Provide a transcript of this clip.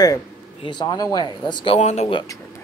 He's on the way. Let's go on the wheel trip.